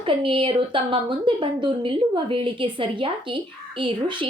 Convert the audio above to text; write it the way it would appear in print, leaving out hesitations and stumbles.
ಕನ್ಯೆಯರು ತಮ್ಮ ಮುಂದೆ ಬಂದು ನಿಲ್ಲುವ ವೇಳೆಗೆ ಸರಿಯಾಗಿ ಈ ಋಷಿ.